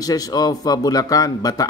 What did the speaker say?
Of Bulacan, Bataan.